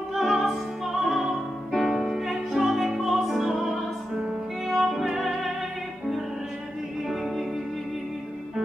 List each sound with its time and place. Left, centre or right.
0.1 s music: centre
7.1 s music: centre